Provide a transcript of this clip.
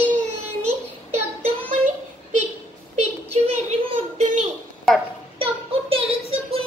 దద్దమ్మని, పిచ్చి వెర్రి మొద్దుని. తప్పు తెలుసుకుని.